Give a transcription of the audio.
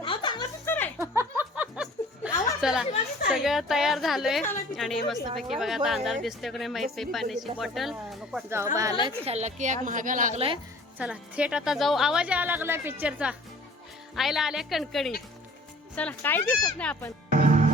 चला, सगळं तयार झालंय आणि मस्तपैकी बघा, आता अंधार दिसतोय का नाही माहित नाही. पाण्याची बॉटल जाऊ आलाय, लकी एक महागा लागलाय. चला, थेट आता जाऊ. आवाज यायला लागलाय पिक्चरचा. आईला आल्या कणकणी. चला, काही दिसत नाही आपण.